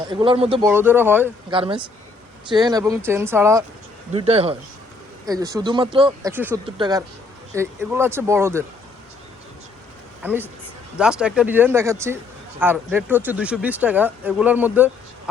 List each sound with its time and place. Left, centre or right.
0.1 s speech: centre
4.1 s speech: centre
10.2 s a man's voice: centre